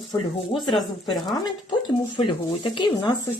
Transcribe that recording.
Фольгу, зразу в пергамент, потім у фольгу. І такий у нас ось.